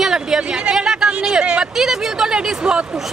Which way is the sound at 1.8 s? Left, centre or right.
Centre.